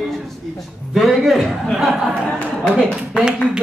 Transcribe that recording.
Very good. Okay, thank you.